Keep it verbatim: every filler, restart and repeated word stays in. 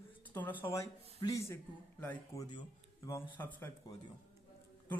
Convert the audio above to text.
তো তোমরা সবাই প্লিজ একটু লাইক করে দিও এবং সাবস্ক্রাইব করে দিও।